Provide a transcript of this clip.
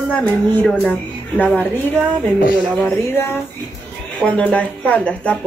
Me miro la barriga, me miro la barriga. Cuando la espalda está